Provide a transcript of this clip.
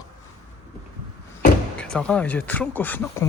게다가 이제 트렁크 수납.